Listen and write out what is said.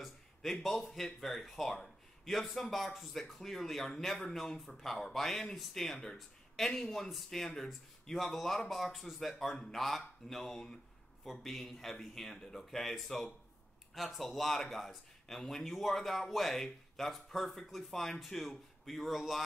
They both hit very hard. You have some boxers that clearly are never known for power. By any standards, anyone's standards, you have a lot of boxers that are not known for being heavy-handed, okay? So that's a lot of guys. And when you are that way, that's perfectly fine too, but you rely